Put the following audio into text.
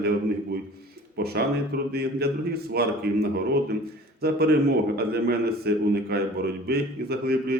Для одних будуть пошани і труди, для других сварки і нагороди за перемоги, а для мене це уникає боротьби і заглиблює.